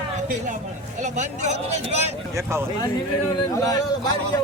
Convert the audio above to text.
51.